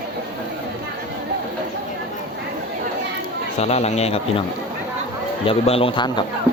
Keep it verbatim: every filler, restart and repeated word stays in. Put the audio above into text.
ศาลาหลังใหญ่ครับพี่น้อง เดี๋ยวไปเบิ่งโรงทานครับ